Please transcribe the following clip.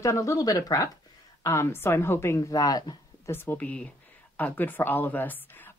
Done a little bit of prep, so I'm hoping that this will be good for all of us.